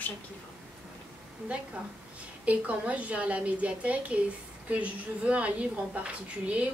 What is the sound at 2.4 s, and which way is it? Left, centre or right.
A woman's voice, right.